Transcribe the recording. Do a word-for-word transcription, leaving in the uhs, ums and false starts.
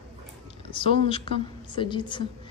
Солнышко садится.